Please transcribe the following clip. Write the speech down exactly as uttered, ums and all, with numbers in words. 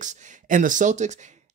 And the Celtics,